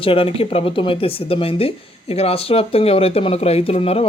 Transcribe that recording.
చేయడానికి ప్రభుత్వం అయితే సిద్ధమైంది. ఇక రాష్ట్ర వ్యాప్తంగా ఎవరైతే మనకు రైతులు ఉన్నారో.